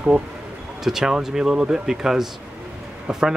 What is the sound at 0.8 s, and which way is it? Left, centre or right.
Speech, centre.